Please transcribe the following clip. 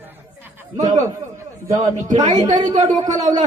मग जेव्हा मी तिकडे काहीतरी तो डोकं लावला.